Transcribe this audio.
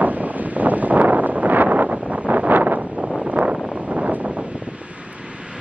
(no speech)